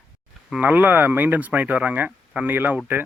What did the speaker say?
நல்லா மெயின்டெனன்ஸ் பண்ணிட்டு வர்றாங்க, தண்ணியெல்லாம் விட்டு.